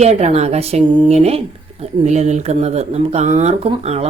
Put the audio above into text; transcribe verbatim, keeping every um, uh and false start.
ആയിട്ടാണ് ആകാശം ഇങ്ങനെ നിലനിൽക്കുന്നത്. നമുക്ക് ആർക്കും അള.